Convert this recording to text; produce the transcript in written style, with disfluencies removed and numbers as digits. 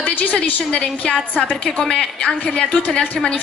Ho deciso di scendere in piazza perché, come anche tutte le altre manifestazioni,